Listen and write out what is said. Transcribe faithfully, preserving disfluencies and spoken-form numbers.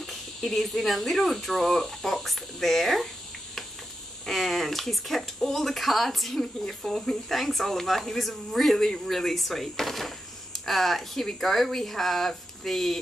It is in a little drawer box there, and he's kept all the cards in here for me. Thanks, Oliver. He was really, really sweet. Uh, here we go. We have the